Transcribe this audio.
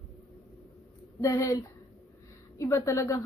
Dahil iba talagang